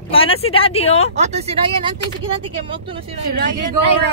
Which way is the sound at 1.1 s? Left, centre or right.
Centre.